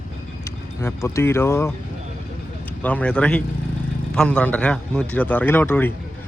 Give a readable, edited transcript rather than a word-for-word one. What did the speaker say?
എപ്പോൾ തീരോ? സമയത്രയി 12:30, 126 കിലോമീറ്റർ ഓടി.